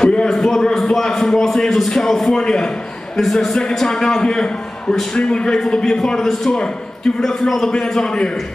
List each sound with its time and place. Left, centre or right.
0.0 s a sound: centre
0.7 s a man's voice: centre
7.7 s a man's voice: centre